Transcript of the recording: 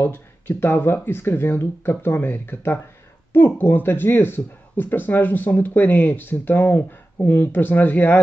Que estava escrevendo Capitão América, tá? Por conta disso, os personagens não são muito coerentes. Então, um personagem reage.